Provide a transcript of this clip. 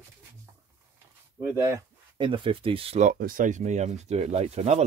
We're there in the 50s slot. It saves me having to do it later. Another